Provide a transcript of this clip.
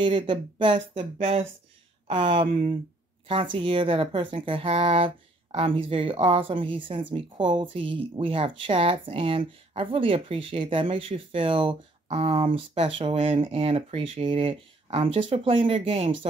The best concierge that a person could have. He's very awesome. He sends me quotes. We have chats, and I really appreciate that. It makes you feel special and appreciated just for playing their game. So.